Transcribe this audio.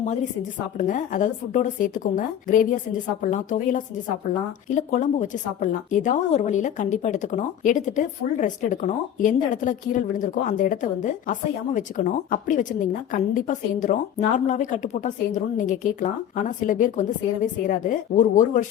மாதிரி செஞ்சு சாப்பிடுங்க. அதாவது ஃபுட்டோட சேர்த்துக்கோங்க. கிரேவியா செஞ்சு சாப்பிடலாம், துவையலா செஞ்சு சாப்பிடலாம், இல்ல குழம்பு வச்சு சாப்பிடலாம். ஏதாவது ஒரு வழியில கண்டிப்பா எடுத்துக்கணும். எடுத்துட்டு ஃபுல் ரெஸ்ட் எடுக்கணும். எந்த இடத்துல கீறல் விழுந்திருக்கோ அந்த இடத்த வந்து அசையாம வச்சுக்கணும். அப்படி வச்சிருந்தீங்கன்னா கண்டிப்பா சேர்ந்துரும். நார்மலாவே கட்டு போட்டா சேர்ந்துரும்னு நீங்க கேட்கலாம். ஆனா சில பேருக்கு வந்து சேரவே சேராது. ஒரு வருஷம்.